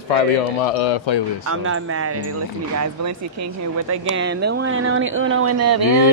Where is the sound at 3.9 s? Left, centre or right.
Right.